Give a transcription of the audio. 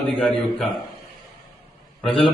గారి యొక్క ప్రజల.